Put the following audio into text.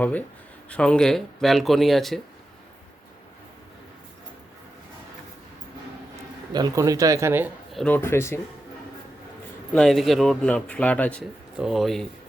হবে। সঙ্গে ব্যালকনি আছে। ব্যালকনিটা এখানে রোড ফেসিং না, এদিকে রোড না, ফ্ল্যাট আছে। তো ওই।